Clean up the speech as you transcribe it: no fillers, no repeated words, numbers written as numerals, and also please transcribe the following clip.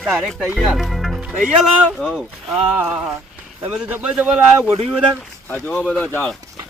Direct તૈયાર. તૈયાર લાવો. હઉ. હા, તમે તો જબર જબર લાવ્યો ગોઠવી બધા. આ જુઓ બધો ઝાડ.